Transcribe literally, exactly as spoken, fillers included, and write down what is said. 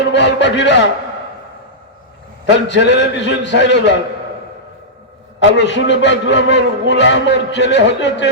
মাল বাটিরা তার ছেলেরে দিছেন চার হাজার, আর রসুল পাক গোলামর ছেলে হজরতে।